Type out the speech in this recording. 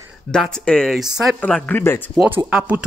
That signed an agreement what will happen to.